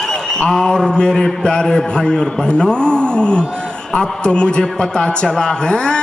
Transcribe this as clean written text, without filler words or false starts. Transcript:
और मेरे प्यारे भाई और बहनों, अब तो मुझे पता चला है।